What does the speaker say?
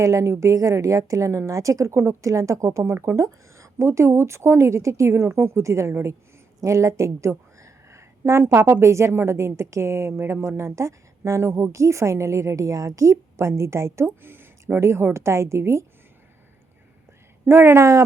ಇಲ್ಲ, ನೀವು ಬೇಗ ರೆಡಿ ಆಗ್ತಿಲ್ಲ, ನನ್ನ ಆಚೆ ಕರ್ಕೊಂಡು ಹೋಗ್ತಿಲ್ಲ ಅಂತ ಕೋಪ ಮಾಡಿಕೊಂಡು ಮೂತಿ ಊದ್ಸ್ಕೊಂಡು ಈ ರೀತಿ ಟಿವಿ ನೋಡ್ಕೊಂಡು ಕೂತಿದ್ದಾಳೆ ನೋಡಿ, ಎಲ್ಲ ತೆಗೆದು. ನಾನು ಪಾಪ ಬೇಜಾರು ಮಾಡೋದು ಎಂತಕ್ಕೆ ಮೇಡಮ್ ಅವ್ರನ್ನ ಅಂತ ನಾನು ಹೋಗಿ ಫೈನಲಿ ರೆಡಿಯಾಗಿ ಬಂದಿದ್ದಾಯಿತು. ನೋಡಿ, ಹೊರಡ್ತಾ ಇದ್ದೀವಿ, ನೋಡೋಣ.